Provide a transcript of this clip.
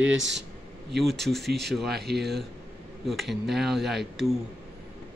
This YouTube feature right here, you can now like do.